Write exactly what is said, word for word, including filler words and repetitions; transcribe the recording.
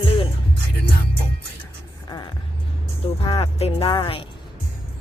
ลื่น อ่า ดูภาพเต็มได้